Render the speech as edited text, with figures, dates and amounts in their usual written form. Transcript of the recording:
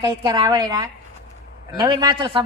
काही इतक्या रावळ आहे ना, नवीन माणसाला.